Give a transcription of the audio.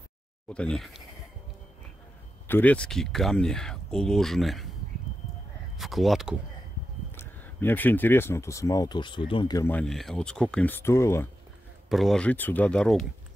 Вот они. Турецкие камни уложены в кладку. Мне вообще интересно, вот у самого тоже свой дом в Германии. А вот сколько им стоило проложить сюда дорогу.